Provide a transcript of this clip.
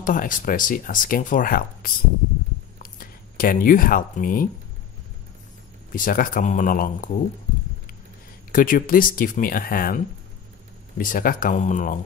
Contoh ekspresi asking for help. Can you help me? Bisakah kamu menolongku? Could you please give me a hand? Bisakah kamu menolongku?